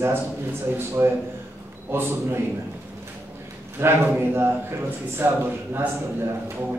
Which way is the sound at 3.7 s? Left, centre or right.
Right.